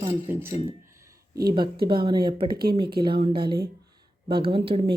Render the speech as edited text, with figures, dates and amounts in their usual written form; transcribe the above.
అనిపించింది. ఈ భక్తి భావన ఎప్పటికీ మీకు ఇలా ఉండాలి. భగవంతుడు మీ.